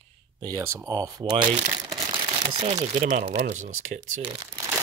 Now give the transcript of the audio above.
Then you have some off-white. This has a good amount of runners in this kit, too.